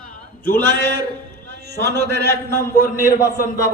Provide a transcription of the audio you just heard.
জুলাইয়ের সনদের ১ নম্বর নির্বাচন।